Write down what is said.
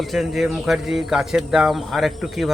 বলছেন যে মুখার্জি গাছের দাম আর একটু কীভাবে।